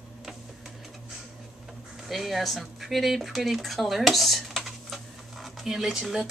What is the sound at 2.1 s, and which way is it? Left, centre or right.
A woman's voice, centre.